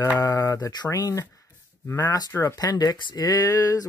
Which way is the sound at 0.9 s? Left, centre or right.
Left.